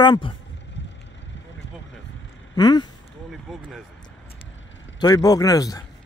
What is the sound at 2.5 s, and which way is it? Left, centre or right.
Speech, centre.